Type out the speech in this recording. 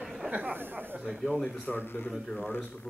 It's like, you all need to start looking at your artists before.